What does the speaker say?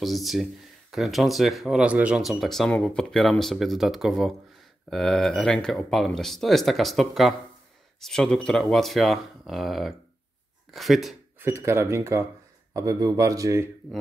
pozycji klęczących oraz leżącą tak samo, bo podpieramy sobie dodatkowo rękę o palmrest. To jest taka stopka z przodu, która ułatwia chwyt karabinka, aby był bardziej